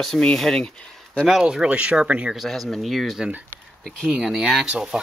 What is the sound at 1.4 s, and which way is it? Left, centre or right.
Speech, right.